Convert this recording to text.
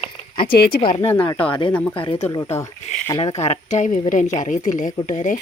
ആ ചേച്ചി പറഞ്ഞു തന്നാ കേട്ടോ, അതേ നമുക്കറിയത്തുള്ളൂ കേട്ടോ. അല്ലാതെ കറക്റ്റായ വിവരം എനിക്കറിയത്തില്ലേ കൂട്ടുകാരെ.